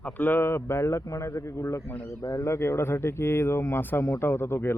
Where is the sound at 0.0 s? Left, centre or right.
Left.